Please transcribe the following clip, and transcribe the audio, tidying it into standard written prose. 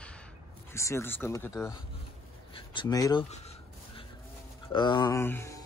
You see, let's go look at the tomato.